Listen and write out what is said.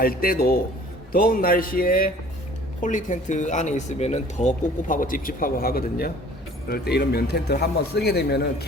잘 때도 더운 날씨에 폴리 텐트 안에 있으면은 더 꿉꿉하고 찝찝하고 하거든요. 그럴 때 이런 면 텐트를 한번 쓰게 되면은.